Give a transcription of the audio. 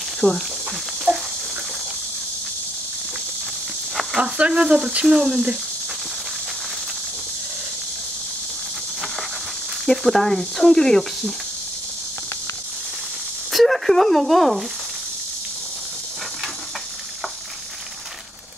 좋아. 아, 썰면서도 침 나오는데. 예쁘다. 청귤이 역시. 치우야, 그만 먹어.